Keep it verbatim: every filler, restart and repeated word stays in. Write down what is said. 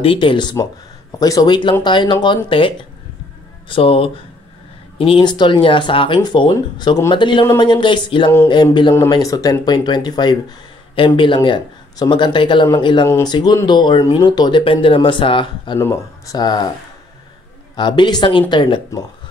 Details mo. Okay, so wait lang tayo ng konti. So, ini-install niya sa aking phone. So, kung madali lang naman yan guys, ilang M B lang naman yan. So, ten point two five M B lang yan. So, magantay ka lang ng ilang segundo or minuto, depende naman sa, ano mo, sa uh, bilis ng internet mo.